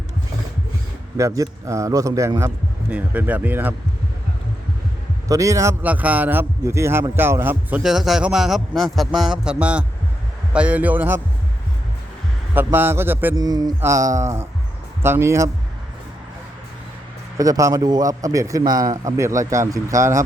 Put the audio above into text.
แบบยึดลวดทองแดงนะครับนี่เป็นแบบนี้นะครับ ตัวนี้นะครับราคานะครับอยู่ที่5,900นะครับ สนใจทักทายเข้ามาครับนะถัดมาครับถัดมา ไปเร็วๆนะครับ ถัดมาก็จะเป็น ทางนี้ครับ ก็จะพามาดูอัปเดตขึ้นมาอัปเดตรายการสินค้านะครับ